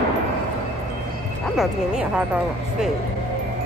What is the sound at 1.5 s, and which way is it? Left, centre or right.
Speech, centre.